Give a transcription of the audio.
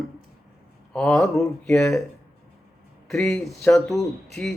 ஆருஹ்ய த்ரிசது.